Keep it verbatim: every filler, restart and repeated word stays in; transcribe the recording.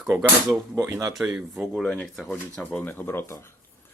Gazu, bo inaczej w ogóle nie chce chodzić na wolnych obrotach.